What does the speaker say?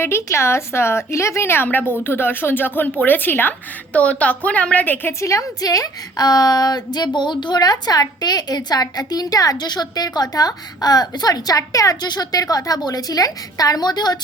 Already class 11-এ আমরা বৌদ্ধ দর্শন যখন পড়েছিলাম, তো তখন আমরা দেখেছিলাম যে বৌদ্ধরা তিনটে আর্য সত্যের কথা, সরি, চারটে আর্য সত্যের কথা বলেছিলেন। তার মধ্যে হচ্ছে